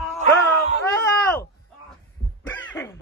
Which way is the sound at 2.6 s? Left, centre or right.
Centre.